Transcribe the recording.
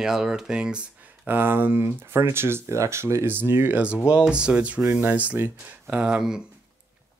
Other things. Furniture actually is new as well, so it's really nicely.